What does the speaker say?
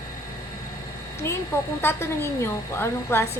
Ngayon po, kung tatanungin nyo kung anong klase